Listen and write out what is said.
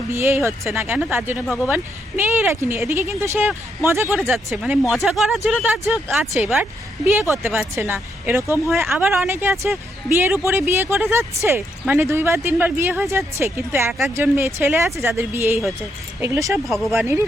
বিয়েই হচ্ছে না কেন? তার জন্য ভগবান মেয়েই রাখিনি। এদিকে কিন্তু সে মজা করে যাচ্ছে, মানে মজা করার জন্য তার আছে, বাট বিয়ে করতে পারছে না, এরকম হয়। আবার অনেকে আছে বিয়ের উপরে বিয়ে করে যাচ্ছে, মানে দুইবার তিনবার বিয়ে হয়ে যাচ্ছে, কিন্তু এক একজন মেয়ে ছেলে আছে যাদের বিয়েই হচ্ছে। এগুলো সব ভগবানেরই।